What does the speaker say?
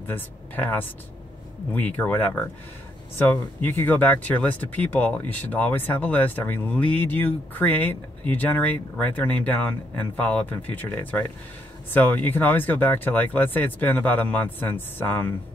this past week or whatever. So you could go back to your list of people. You should always have a list. Every lead you create, you generate, write their name down and follow up in future dates, right? So you can always go back to, like, let's say it's been about a month since